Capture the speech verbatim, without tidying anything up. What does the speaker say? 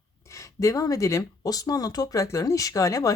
Devam edelim. Osmanlı topraklarını işgale başladı.